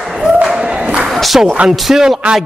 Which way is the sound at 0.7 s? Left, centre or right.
Right.